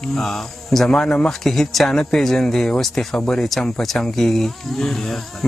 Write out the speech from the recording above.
زما نه مخکې هیڅ چا نه پېژندې، اوس دې خبرې چم په چم کېږي.